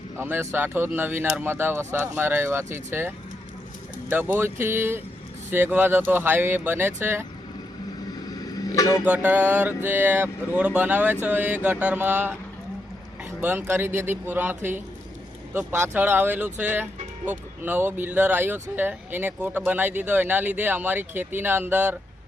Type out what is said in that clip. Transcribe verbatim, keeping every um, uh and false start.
અમે સાઠોદ નવી નર્મદા વસાહતમાં રહેવાસી છે. ડભોઈથી સેગવા જતો હાઈવે બને છે, એનો ગટર જે રોડ બનાવે છે એ ગટરમાં બંધ કરી દીધી પુરાણથી. તો પાછળ આવેલું છે, કોઈક નવો બિલ્ડર આવ્યો છે, એને કોટ બનાવી દીધો. એના લીધે અમારી ખેતીના અંદર.